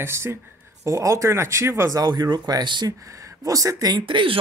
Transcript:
Ou alternativas ao HeroQuest, você tem três